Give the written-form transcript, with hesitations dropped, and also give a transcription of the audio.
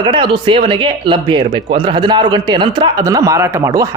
ಅದು ಸೇವನೆಗೆ ಲಭ್ಯ ಇರಬೇಕು. ಅಂದ್ರೆ 16 ಗಂಟೆಯ ನಂತರ ಅದನ್ನ ಮಾರಾಟ ಮಾಡುವ.